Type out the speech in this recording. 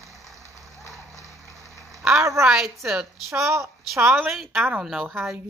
All right, to Charlie, I don't know how you